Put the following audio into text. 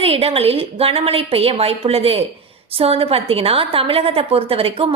இடங்களில் கனமழை பெய்ய வாய்ப்புள்ளது. ஸோ வந்து பார்த்தீங்கன்னா தமிழகத்தை பொறுத்த வரைக்கும்.